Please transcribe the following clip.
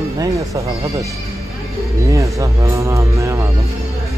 Ne yasak arkadaş? Niye yasak ben onu anlayamadım.